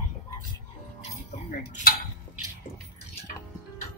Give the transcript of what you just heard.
Cấm nhanh.